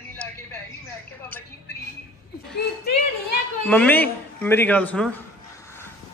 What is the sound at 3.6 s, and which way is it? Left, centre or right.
A man's voice, centre.